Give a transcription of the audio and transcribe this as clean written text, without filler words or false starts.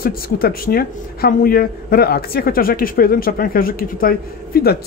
Dosyć skutecznie hamuje reakcję, chociaż jakieś pojedyncze pęcherzyki tutaj widać.